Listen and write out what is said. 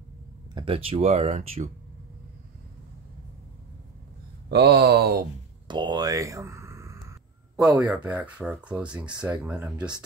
I bet you are, aren't you? Oh, boy. Well, we are back for our closing segment. I'm just